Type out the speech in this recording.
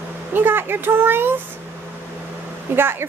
You got your toys? You got your